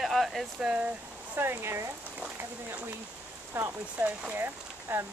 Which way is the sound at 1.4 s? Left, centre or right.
Right.